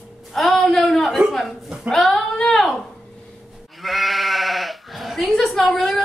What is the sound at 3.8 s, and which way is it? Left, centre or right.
Bleat, centre.